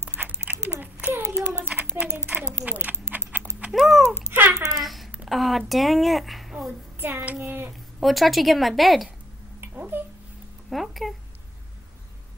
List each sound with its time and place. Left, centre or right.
0.0 s dog: centre
0.9 s a sound: right
1.7 s a child's voice: right
2.2 s typing: right
3.7 s a woman's voice: centre
4.3 s speech: right
4.6 s babbling: centre
5.3 s a woman's voice: centre
7.0 s child singing: right
8.0 s a woman's voice: centre
9.6 s cat: right
10.7 s a woman's voice: centre